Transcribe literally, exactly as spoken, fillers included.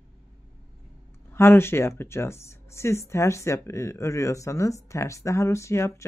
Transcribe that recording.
Haroşa yapacağız. Siz ters yap, örüyorsanız tersle haroşa yapacaksınız.